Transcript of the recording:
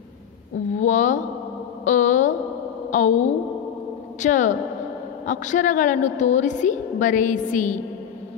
ವ, ಅ, ಔ, ಚ ಅಕ್ಷರಗಳನ್ನು ತೋರಿಸಿ ಬರೆಯಿಸಿ.